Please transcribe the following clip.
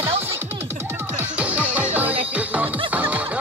(no speech)